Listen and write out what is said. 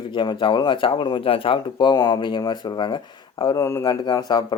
இருக்கியா மச்சான், ஒழுங்கா சாப்பிடு மச்சான், சாப்பிட்டு போவோம் அப்படிங்கிற மாதிரி சொல்கிறாங்க. அவரும் ஒன்றும் கண்டுக்காமல் சாப்பிட்றாரு.